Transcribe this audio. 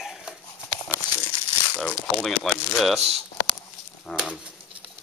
Let's see. So holding it like this,